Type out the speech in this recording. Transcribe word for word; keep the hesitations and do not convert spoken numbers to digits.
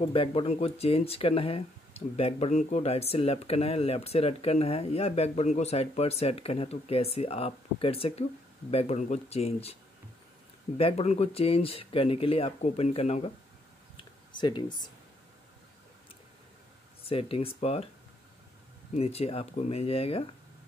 Back button को change करना है, बैक बटन को राइट से लेफ्ट करना है, लेफ्ट से राइट करना है, या बैक बटन को साइड पर सेट करना है, तो कैसे आप कर सकते हो बैक बटन को change. Back button को चेंज करने के लिए आपको ओपन करना होगा सेटिंग्स। सेटिंग्स पर नीचे आपको मिल जाएगा।